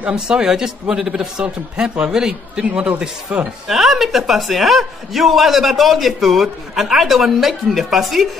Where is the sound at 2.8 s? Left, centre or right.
Right.